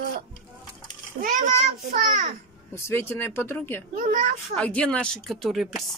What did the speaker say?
Не Мафа. У Светиной подруги? Не Мафа. А где наши, которые